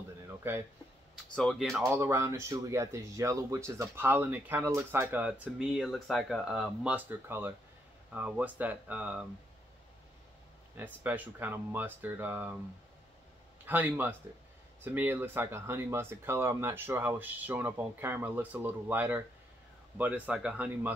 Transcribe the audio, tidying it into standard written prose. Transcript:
It, okay? So again, all around the shoe, we got this yellow, which is a pollen. It kind of looks like a, to me, it looks like a mustard color. What's that? That special kind of mustard, honey mustard. To me, it looks like a honey mustard color. I'm not sure how it's showing up on camera. It looks a little lighter, but it's like a honey mustard.